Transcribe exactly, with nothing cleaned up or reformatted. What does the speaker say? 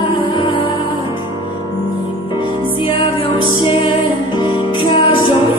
Nim zjawią się, każą.